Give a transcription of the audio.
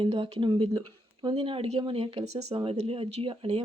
ಎಂದು ಆಕೆ ನಂಬಿದ್ಲು. ಒಂದಿನ ಅಡುಗೆಮನೆಯ ಕೆಲಸದ ಸಮಯದಲ್ಲಿ ಅಜ್ಜಿಯ ಹಳೆಯ.